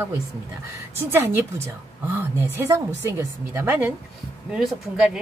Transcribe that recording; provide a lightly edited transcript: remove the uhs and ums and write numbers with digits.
하고 있습니다. 진짜 안 예쁘죠? 네, 세상 못생겼습니다만은 요 녀석 분갈이를.